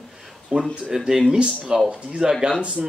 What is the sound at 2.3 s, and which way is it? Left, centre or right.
Speech, centre.